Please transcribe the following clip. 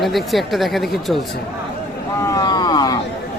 দেখছি একটা দেখা দেখি চলছে।